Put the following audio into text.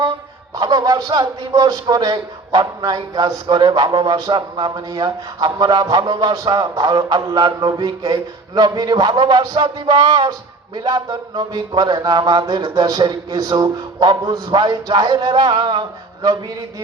ভালোবাসা দিবস করে অন্যায় কাজ করে ভালোবাসার নাম নিয়ে। আমরা ভালোবাসা আল্লাহ নবীকে, নবীর ভালোবাসা দিবস মিলাদুন নবী করে না। আমাদের দেশের কিছু অবুঝ ভাই জাহেলেরা নবীর।